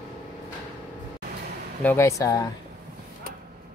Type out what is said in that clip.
Hello guys,